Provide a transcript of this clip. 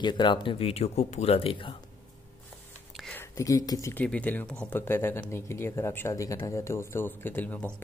अगर आपने वीडियो को पूरा देखा। देखिए, किसी के भी दिल में मोहब्बत पैदा करने के लिए अगर आप शादी करना चाहते हो उससे उसके दिल में मोहब्बत।